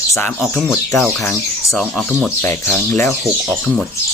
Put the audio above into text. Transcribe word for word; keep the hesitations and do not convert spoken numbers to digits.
สาม ออกทั้งหมด เก้า ครั้ง สอง ออกทั้งหมด แปด ครั้ง และ หก ออกทั้งหมด